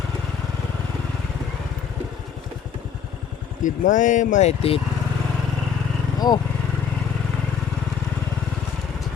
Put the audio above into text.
ติดไหมไม่ติด โอ้